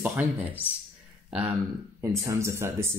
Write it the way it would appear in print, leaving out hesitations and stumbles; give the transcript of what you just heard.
Behind this, in terms of that this